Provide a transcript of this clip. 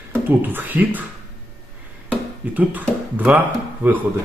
Тут вхід і тут два виходи.